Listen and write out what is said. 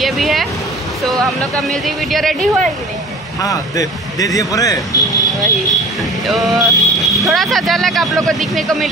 ये भी है। सो हम लोग का music video ready हुआ है कि नहीं? हाँ, दे दिए परे। वही तो थोड़ा सा झलक आप लोग को दिखने को मिल।